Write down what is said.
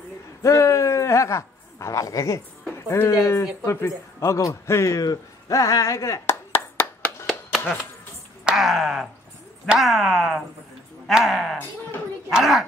ए, हे का? आम्हाला काय? ए, पप्पी. अगं, हे, हा, हा, इकडे. आ, आ, आ, अरे.